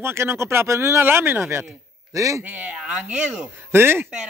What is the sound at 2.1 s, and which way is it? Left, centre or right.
Speech, right.